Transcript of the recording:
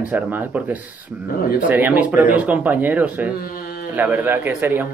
Pensar mal, porque No, yo tampoco, serían mis propios compañeros, ¿eh? La verdad que sería un